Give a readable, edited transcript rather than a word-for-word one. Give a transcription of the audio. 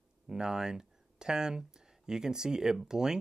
9, 10. You can see it blinks.